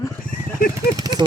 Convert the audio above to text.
So.